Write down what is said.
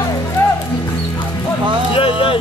Yeah.